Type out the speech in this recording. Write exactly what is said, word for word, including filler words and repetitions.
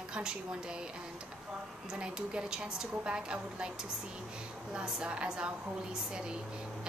Country one day, and when I do get a chance to go back, I would like to see Lhasa as our holy city.